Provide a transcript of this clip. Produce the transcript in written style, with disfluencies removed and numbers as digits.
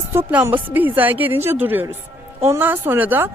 Stop lambası bir hizaya gelince duruyoruz. Ondan sonra da